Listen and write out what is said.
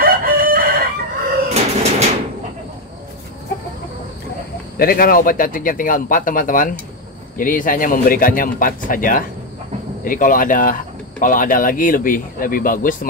Jadi karena obat cacingnya tinggal 4 teman-teman, jadi saya hanya memberikannya 4 saja. Jadi kalau ada lagi lebih bagus.